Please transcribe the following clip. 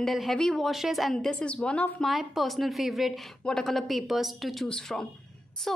Heavy washes, and this is one of my personal favorite watercolor papers to choose from. So